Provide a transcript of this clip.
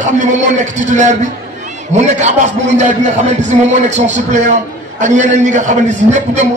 Xam ni moom moo nekk titulaire bi, mu nekk Abbas Boubou Ndiaye bi nga xamante si moom moo nekk son suppléant, ak ñeneen ñi nga xamante si ñëpp ñoom.